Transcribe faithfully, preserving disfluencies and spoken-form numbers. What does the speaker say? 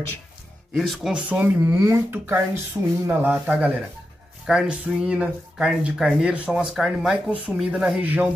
Eles consomem muito carne suína lá, tá, galera? Carne suína, carne de carneiro são as carnes mais consumidas na região.